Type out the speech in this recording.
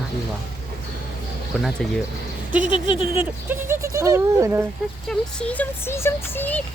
ดีวะ คนน่าจะเยอะ จำชี้จำชี้จำชี้